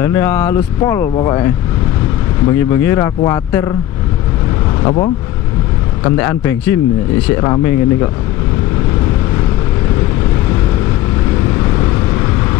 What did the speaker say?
Ini halus pol pokoknya. Bengi-bengi ra kuwatir apa? Kentekan bensin, isik rame ngene kok.